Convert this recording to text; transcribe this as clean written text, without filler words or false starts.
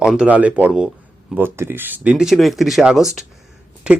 অন্তরালে পর্ব 32। দিনটি ছিল 31শে আগস্ট, ঠিক।